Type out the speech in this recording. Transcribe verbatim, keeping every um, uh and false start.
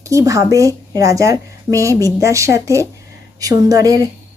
কিভাবে রাজার মেয়ে বিদ্যার সাথে সুন্দরের।